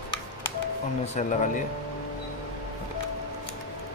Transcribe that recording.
हमने सेल लगा लिया।